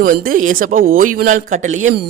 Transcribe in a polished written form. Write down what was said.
வந்து ஏசப்பா ஓய்வு நாள் கட்டளையை.